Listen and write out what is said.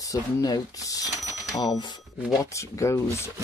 Of notes of what goes